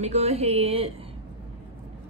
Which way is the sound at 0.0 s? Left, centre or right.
Right.